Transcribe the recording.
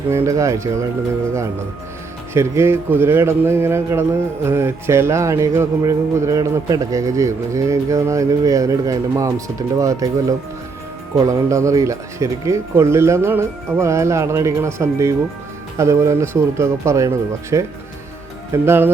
അതിന്റെ കാഴ്ചകളാണ് നിങ്ങൾ കാണുന്നത്. ശരിക്ക് കുതിര കിടന്ന് ഇങ്ങനെ കിടന്ന് ചില ആണിയൊക്കെ വെക്കുമ്പോഴേക്കും കുതിര കിടന്ന് പിടക്കുകയൊക്കെ ചെയ്യും. പക്ഷേ എനിക്ക് തോന്നുന്നു അതിന് വേദന എടുക്കാൻ അതിന്റെ മാംസത്തിന്റെ ഭാഗത്തേക്ക് വല്ലതും കൊള്ളണുണ്ടോയെന്നറിയില്ല. ശരിക്ക് കൊള്ളില്ല എന്നാണ് അപ്പോൾ ആ ലാടനടിക്കണ സന്ദീപും അതേപോലെ തന്നെ സുഹൃത്തുമൊക്കെ പറയണത്. പക്ഷേ എന്താണെന്ന്.